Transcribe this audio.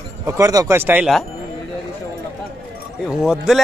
ఒక్కొక్కరిది ఒక్కో స్టైలా? వద్దులే.